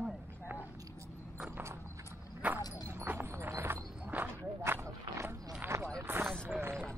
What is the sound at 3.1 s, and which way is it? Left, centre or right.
Clip-clop, right.